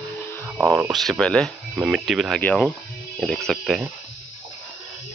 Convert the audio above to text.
और उससे पहले मैं मिट्टी भी ला गया हूँ, ये देख सकते हैं।